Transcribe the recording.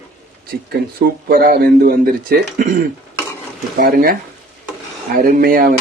Chicken சூப்பராக வெந்து வந்துருச்சு. பாருங்க, அருமையாக.